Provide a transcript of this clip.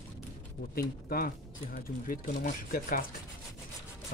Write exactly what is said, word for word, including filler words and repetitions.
Vou tentar serrar de um jeito que eu não machuque a casca.